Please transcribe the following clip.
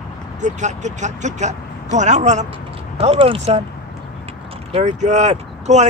Good cut, good cut, good cut. Go on, outrun him. Outrun him, son. Very good. Go on.